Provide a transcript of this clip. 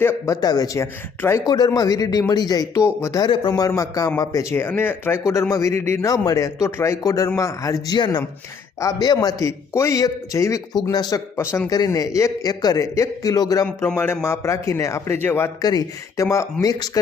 તે બતાવે છે. ટ્રાઇકોડર્મા વિરિડી મળી જાય તો વધારે પ્રમાણમાં કામ આપે છે અને ટ્રાઇકોડર્મા વિરિડી ન મળે તો ટ્રાઇકોડર્મા હાર્જિયાનમ, આ બેમાંથી કોઈ એક જૈવિક ફૂગનાશક પસંદ કરીને 1 એકરે 1 કિલોગ્રામ પ્રમાણે માપ રાખીને આપણે જે વાત કરી તેમાં મિક્સ.